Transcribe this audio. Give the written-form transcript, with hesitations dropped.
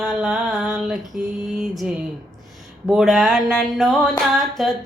લાલ કી જય. ભોળાનાથનો નાથ.